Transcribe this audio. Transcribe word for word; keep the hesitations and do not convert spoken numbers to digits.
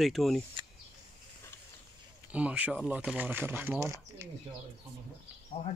زيتوني، ما شاء الله تبارك الرحمن.